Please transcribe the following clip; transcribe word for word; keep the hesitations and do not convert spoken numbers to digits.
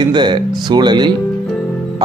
இந்த சூழலில்.